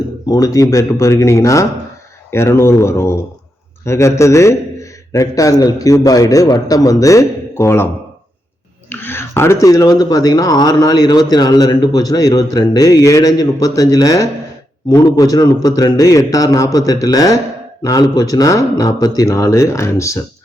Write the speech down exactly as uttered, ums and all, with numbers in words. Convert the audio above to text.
மூணுத்தையும் பெற்று பெருக்கினீங்கன்னா இரநூறு வரும். அதுக்கு அடுத்தது ரெக்டாங்கிள், கியூபாய்டு, வட்டம் வந்து கோளம். அடுத்து இதில் வந்து பார்த்தீங்கன்னா ஆறு நாலு இருபத்தி நாலில் ரெண்டு போச்சுன்னா இருபத்தி ரெண்டு, ஏழு அஞ்சு முப்பத்தஞ்சில் மூணு போச்சுன்னா முப்பத்தி ரெண்டு, எட்டாறு நாற்பத்தெட்டில் நாலு போச்சுன்னா நாற்பத்தி நாலு ஆன்சர்.